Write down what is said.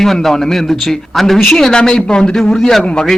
வந்த வண்ணமே இருந்துச்சு. அந்த விஷயம் எல்லாமே இப்ப வந்துட்டு உறுதியாகும் வகையில.